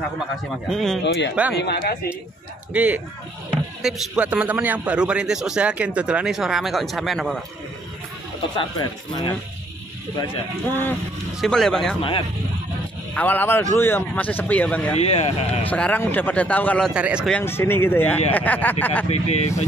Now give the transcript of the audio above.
Aku makasih, Mas, ya. Oh iya. Bang. Terima kasih. Ini tips buat teman-teman yang baru merintis usaha gen dodolane iso rame kok sampean apa, Pak? Tetap sabar, semangat. Itu aja. Simpel ya, Bang, ya. Semangat. Awal-awal dulu ya masih sepi ya, Bang, ya. Iya. Sekarang udah pada tahu kalau cari es goyang di sini gitu ya. Iya, di Car Free Day.